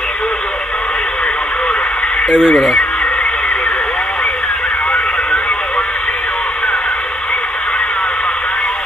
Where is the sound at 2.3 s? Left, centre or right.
Centre.